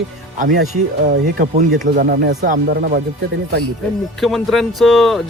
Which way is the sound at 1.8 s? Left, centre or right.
Right.